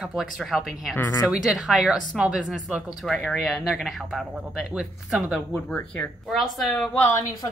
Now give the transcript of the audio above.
Couple extra helping hands. So we did hire a small business local to our area, and they're going to help out a little bit with some of the woodwork here. We're also, well, I mean, for